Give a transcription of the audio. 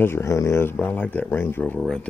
Treasure hunt is, but I like that Range Rover right